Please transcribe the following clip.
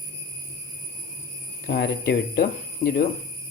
Carrot വിട്ടു. ഒരു